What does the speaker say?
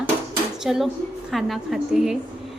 चलो खाना खाते हैं।